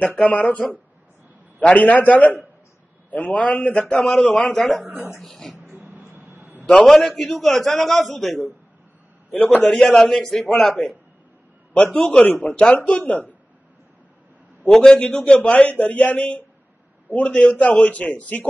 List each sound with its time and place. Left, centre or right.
0.0 s a man's voice: left
3.9 s a man's voice: centre
4.2 s a man's voice: left
4.5 s a man's voice: centre
4.8 s a woman's voice: right
5.2 s a man's voice: centre
5.6 s a sound: right
6.9 s a man's voice: centre
9.3 s a man's voice: left
9.7 s a man's voice: centre
11.7 s a man's voice: left
14.6 s a man's voice: centre; by 18.5 s left